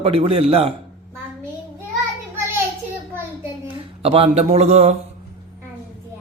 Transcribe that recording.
അടിപൊളിയല്ല. അപ്പൊ അന്റെ മോളതോ?